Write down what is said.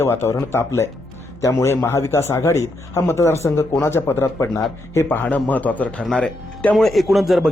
वातावरण तापलंय. त्यामुळे महाविकास आघाडीत हा मतदारसंघ कोणाच्या पदरात पडणार हे पाहणं महत्वाचं ठरणार आहे. त्यामुळे एकूणच जर